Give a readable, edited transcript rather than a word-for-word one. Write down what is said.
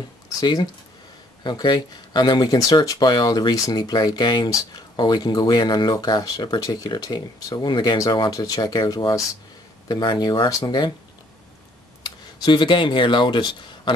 Season. Okay, and then we can search by all the recently played games, or we can go in and look at a particular team. So one of the games I wanted to check out was the Man U Arsenal game. So we have a game here loaded, and